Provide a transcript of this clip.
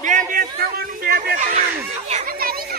બે બે થવાનું, બે બે થવાનું.